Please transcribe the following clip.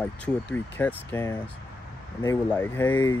Like 2 or 3 CAT scans, and they were like, hey,